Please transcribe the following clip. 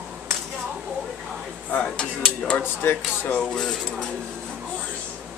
Alright, this is a yardstick, so where is...